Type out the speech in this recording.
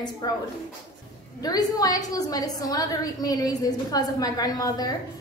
Proud. The reason why I chose medicine, one of the main reasons is because of my grandmother.